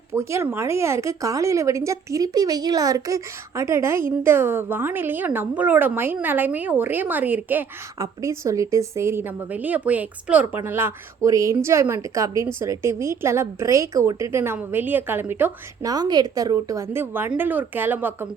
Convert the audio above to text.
புயல் மழையாக இருக்குது, காலையில் விடிஞ்சால் திருப்பி வெயிலாக இருக்குது. அடடா, இந்த வானிலையும் நம்மளோட மைண்ட் நிலைமையும் ஒரே மாதிரி இருக்கே அப்படின்னு சொல்லிட்டு சரி நம்ம வெளியே போய் எக்ஸ்ப்ளோர் பண்ணலாம் ஒரு என்ஜாய்மெண்ட்டுக்கு அப்படின்னு சொல்லிட்டு வீட்டிலலாம் பிரேக்கை விட்டுட்டு நம்ம வெளியே கிளம்பிட்டோம். நாங்கள் எடுத்த ரூட்டு வந்து வண்டலூர் கேளம்பாக்கம்.